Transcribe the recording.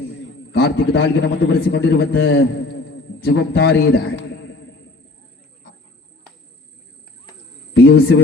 ಕಾರ್ತಿಕ್ ದಾಳಿಯನ್ನು ಮುಂದುವರಿಸಿಕೊಂಡಿರುವಂತಹ ಜವಾಬ್ದಾರಿ ಇದೆ. ಪಿಯುಸಿ.